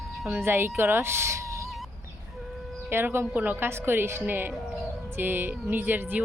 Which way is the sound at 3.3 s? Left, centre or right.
Right.